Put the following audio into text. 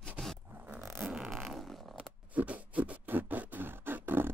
(no speech)